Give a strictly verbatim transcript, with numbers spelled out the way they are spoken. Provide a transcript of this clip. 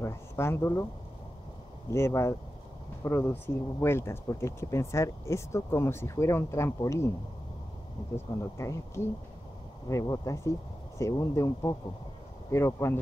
Raspándolo le va a producir vueltas, porque hay que pensar esto como si fuera un trampolín. Entonces cuando cae aquí, rebota así, se hunde un poco, pero cuando